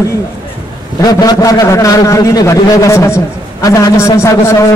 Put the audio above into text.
र बलात्कारका घटनाहरू दिनदिनै घटिरहेका छन्। आज हामी संसारको।